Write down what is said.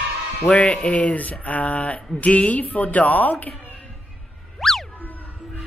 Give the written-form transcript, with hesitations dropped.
Where is D for dog?